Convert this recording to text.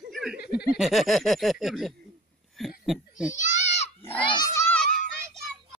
Yes.